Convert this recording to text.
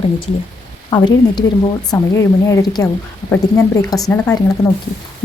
ഉറങ്ങിയിട്ടില്ല. അവർ എഴുന്നേറ്റ് വരുമ്പോൾ സമയം 7 മണി 7:30 ആവും. അപ്പോഴത്തേക്ക് ഞാൻ ബ്രേക്ക്ഫാസ്റ്റിനുള്ള കാര്യങ്ങളൊക്കെ നോക്കി.